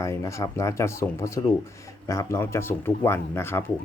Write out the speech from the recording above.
นะครับนะจัดส่งพัสดุนะครับน้องจะส่งทุกวันนะครับผม